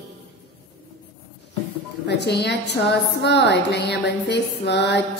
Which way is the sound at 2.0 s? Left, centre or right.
Left.